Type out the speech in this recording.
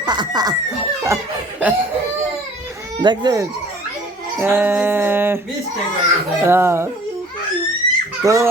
দেখছেন? হ্যাঁ। তো।